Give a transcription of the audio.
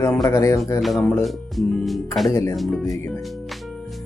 നമ്മുടെ കറികൾക്കെല്ലാം നമ്മൾ കടുകല്ലേ നമ്മൾ ഉപയോഗിക്കുന്നത്.